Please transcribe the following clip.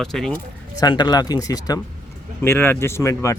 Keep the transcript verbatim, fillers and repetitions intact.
Steering, centre locking system, mirror adjustment.